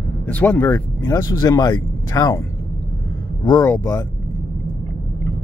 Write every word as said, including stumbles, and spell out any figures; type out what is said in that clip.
This wasn't very, you know, this was in my town, rural, but.